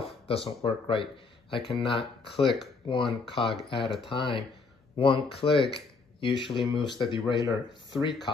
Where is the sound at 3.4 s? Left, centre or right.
Centre.